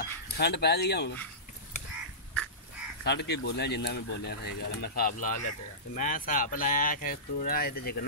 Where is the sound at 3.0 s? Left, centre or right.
Left.